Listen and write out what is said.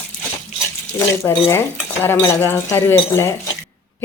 இதில் பாருங்கள், வரமிளகா, கருவேப்பிலை.